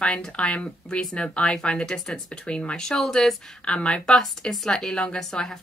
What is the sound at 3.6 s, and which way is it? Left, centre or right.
Speech, left.